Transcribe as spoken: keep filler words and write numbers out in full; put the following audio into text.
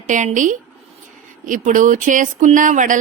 అండి. ఇప్పుడు చేసుకున్న వడలు.